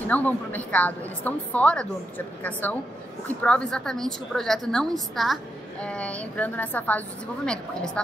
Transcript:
Que não vão para o mercado, eles estão fora do âmbito de aplicação, o que prova exatamente que o projeto não está entrando nessa fase de desenvolvimento, porque ele está